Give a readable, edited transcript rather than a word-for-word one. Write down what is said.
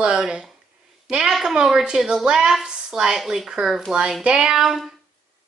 Now come over to the left, slightly curved line down.